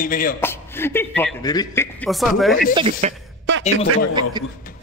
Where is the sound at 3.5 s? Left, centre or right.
Right.